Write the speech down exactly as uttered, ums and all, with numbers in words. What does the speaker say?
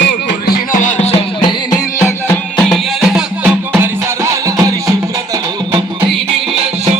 కురిసిన వర్షం నీ నిర్లక్ష్యం, నీ అలసత్వం, పరిసరాల పరిశుభ్రత లోపం, నీ నిర్లక్ష్యం.